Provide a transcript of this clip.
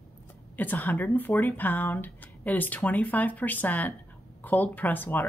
It's 140 pound. It is 25% cold press water.